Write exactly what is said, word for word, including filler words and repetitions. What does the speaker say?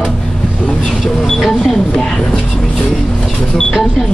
음식점을 하나 감사합니다. 집이 저희 집에서 감사합니다.